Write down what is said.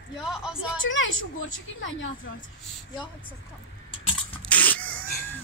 Ja, az a... Csak ne is ugorj, csak így menj át rajta. Ja, hogy szoktam.